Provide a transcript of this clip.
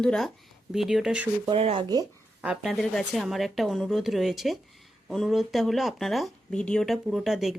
বন্ধুরা, ভিডিওটা শুরু করার আগে আপনাদের কাছে আমার একটা অনুরোধ রয়েছে। অনুরোধটা হলো আপনারা ভিডিওটা পুরোটা দেখবেন।